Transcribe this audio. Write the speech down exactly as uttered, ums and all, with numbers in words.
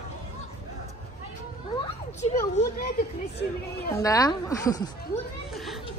Тебе вот это красивее. Да? Вот.